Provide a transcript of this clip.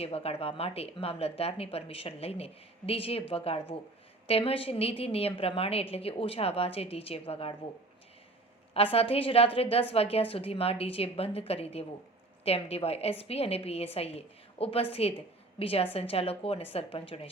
વગાડવા માટે મામલતદારની પરમિશન લઈને ડીજે વગાડવું તેમજ નીતિ નિયમ પ્રમાણે, એટલે કે ઓછા અવાજે ડીજે વગાડવું. આ સાથે જ રાત્રે 10 વાગ્યા સુધીમાં ડીજે બંધ કરી દેવું તેમ ડીવાયએસપી અને પીએસઆઈએ ઉપસ્થિત બીજા સંચાલકો અને સરપંચોને.